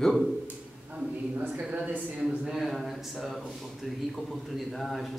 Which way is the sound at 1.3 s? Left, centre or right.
Right.